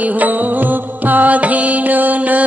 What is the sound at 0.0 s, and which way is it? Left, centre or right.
Music, right.